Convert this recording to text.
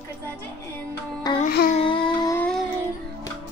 I had.